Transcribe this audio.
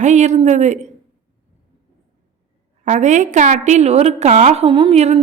இருந்தது. அதே காட்டில் ஒரு காகமும் இருந்தது.